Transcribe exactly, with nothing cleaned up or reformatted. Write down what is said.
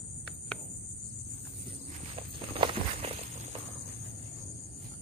(no speech)